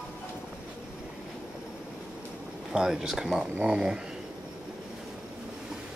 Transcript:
Probably just come out normal.